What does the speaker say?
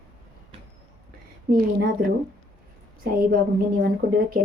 ನೀವೇನಾದರೂ ಸಾಯಿಬಾಬಂಗೆ ನೀವು ಅಂದ್ಕೊಂಡಿರೋ.